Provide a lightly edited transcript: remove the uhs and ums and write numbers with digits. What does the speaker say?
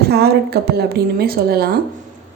Favourite கப்பல் அப்படின்னுமே சொல்லலாம்.